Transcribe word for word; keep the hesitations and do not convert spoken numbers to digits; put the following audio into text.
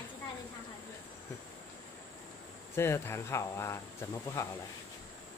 这个糖好啊，怎么不好了？